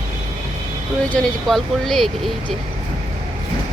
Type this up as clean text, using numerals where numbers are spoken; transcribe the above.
প্রয়োজনে যে কল করলে এই যে।